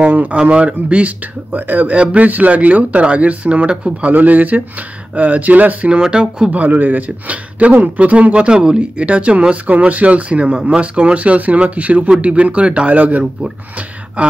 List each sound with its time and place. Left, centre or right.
0.0 s a man's voice: right
4.1 s speech: right
5.9 s speech: centre
6.5 s a man's voice: right